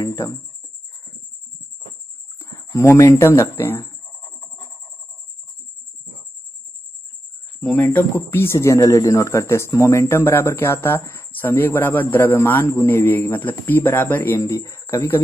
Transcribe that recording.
Momentum रखते हैं। Momentum को P से जनरली डिनोट करते हैं। मोमेंटम बराबर क्या आता है, संवेग बराबर द्रव्यमान गुने वेग, मतलब P बराबर mv। कभी कभी।